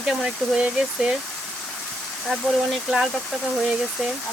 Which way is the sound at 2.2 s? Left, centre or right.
Centre.